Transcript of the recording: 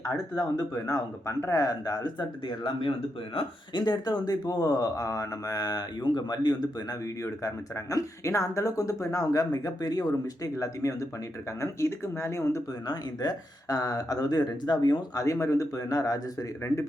அடுத்ததாக வந்து பார்த்தீங்கன்னா அவங்க பண்ணுற அந்த அழுத்தத்தை எல்லாமே வந்து பார்த்தீங்கன்னா இந்த இடத்துல வந்து இப்போது நம்ம இவங்க மல்லி வந்து பார்த்தீங்கன்னா வீடியோ எடுக்க ஆரம்பிச்சுறாங்க. ஏன்னா அந்த அளவுக்கு வந்து பார்த்தீங்கன்னா அவங்க மிகப்பெரிய ஒரு மிஸ்டேக் எல்லாத்தையுமே வந்து பண்ணிட்டு இருக்காங்க. இதுக்கு மேலேயும் வந்து பார்த்தீங்கன்னா இந்த அதாவது ரஞ்சிதாவையும் அதே மாதிரி வந்து பார்த்தீங்கன்னா ராஜேஸ்வரி 2.